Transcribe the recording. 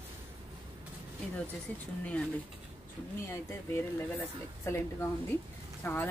ఇది వచ్చేసి చున్నీ అండి. చున్నీ అయితే వేరే లెవెల్, అసలు ఎక్సలెంట్గా ఉంది చాలా.